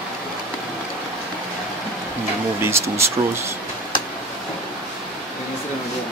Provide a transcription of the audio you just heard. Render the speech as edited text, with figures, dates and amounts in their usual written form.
Remove these two screws.